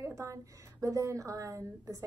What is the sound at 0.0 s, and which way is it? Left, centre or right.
A woman's voice, right.